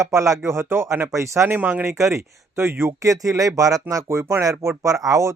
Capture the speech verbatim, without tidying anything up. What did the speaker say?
આપવા લાગ્યો હતો અને પૈસાની માંગણી કરી તો યુકેથી લઈ ભારતના કોઈપણ એરપોર્ટ પર આવો.